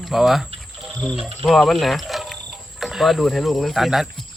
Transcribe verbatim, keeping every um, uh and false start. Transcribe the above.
บอกว่า พอมันนะ พอดูดให้ลูกนั่น ตัดตัด